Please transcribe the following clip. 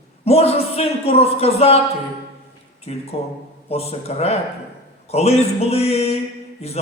Можу, синку, розказати, тільки по секрету. Колись були і за.